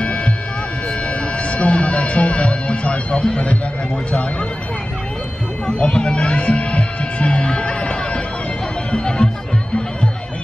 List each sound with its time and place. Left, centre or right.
0.0 s music: left
1.5 s speech: left
5.7 s music: left
8.9 s speech: centre